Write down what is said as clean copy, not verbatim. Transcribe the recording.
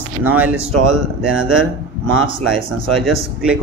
Now I'll install the another mask license. So I just click